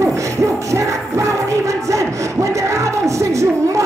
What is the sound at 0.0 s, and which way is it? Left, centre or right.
Music, right.